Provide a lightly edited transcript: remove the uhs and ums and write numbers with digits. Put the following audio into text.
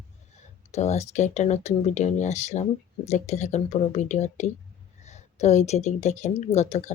তো আজকে একটা নতুন ভিডিও নিয়ে আসলাম, দেখতে থাকুন পুরো ভিডিওটি। তো এই যেদিক দেখেন, গতকাল।